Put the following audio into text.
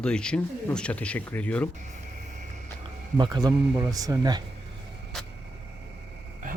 İçin Rusça teşekkür ediyorum. Bakalım burası ne?